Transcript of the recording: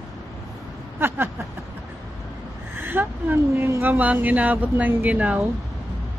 Ang kamang inabot ng ginaw.